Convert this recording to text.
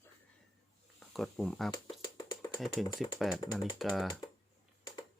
กดปุ่ม up ให้ถึง 18 นาฬิกา